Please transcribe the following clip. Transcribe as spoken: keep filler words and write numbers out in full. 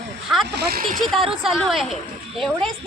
हातभट्टीची दारू चालू आहे. एवढेच.